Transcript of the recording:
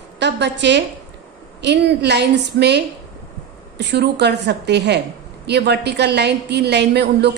तब बच्चे इन लाइंस में शुरू कर सकते हैं। ये वर्टिकल लाइन तीन लाइन में उन लोग।